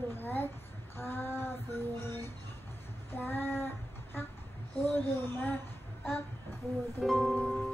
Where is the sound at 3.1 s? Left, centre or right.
Left.